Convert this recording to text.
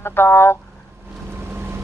The ball.